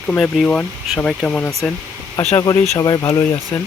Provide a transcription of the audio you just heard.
Everyone, সবাই কেমন আছেন? আশা করি সবাই ভালোই আছেন।